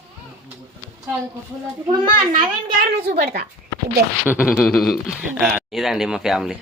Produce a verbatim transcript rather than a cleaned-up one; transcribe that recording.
ఇప్పుడు మా నవీన్ గారిని చూపెడతా ఇదే. ఇదండి మా ఫ్యామిలీ.